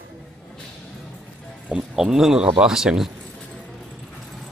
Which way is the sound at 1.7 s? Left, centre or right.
Centre.